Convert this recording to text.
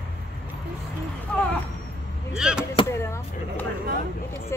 You can sit in them. You can sit.